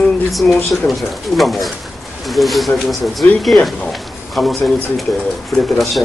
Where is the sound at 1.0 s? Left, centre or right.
Centre.